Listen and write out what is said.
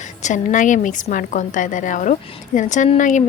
ಚೆನ್ನಾಗಿ ಮಿಕ್ಸ್ ಮಾಡ್ಕೊತಾ ಇದ್ದಾರೆ ಅವರು. ಇದನ್ನು ಚೆನ್ನಾಗಿ.